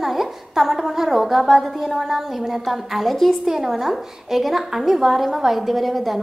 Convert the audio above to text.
අය තමන්ට මොන හරි රෝගාබාධ තියෙනවා නම්, එහෙම නැත්නම් ඇලර්ජිස් තියෙනවා නම් ඒ ගැන අනිවාර්යයෙන්ම වෛද්‍යවරයාව.